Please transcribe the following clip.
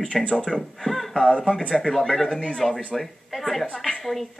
Use chainsaw too. The pumpkins have to be a lot bigger than these, obviously. That said Yes. Fox 43.